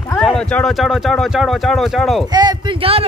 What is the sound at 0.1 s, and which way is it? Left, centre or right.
Speech, centre.